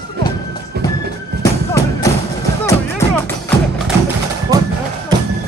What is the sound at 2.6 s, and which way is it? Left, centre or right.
Music, centre.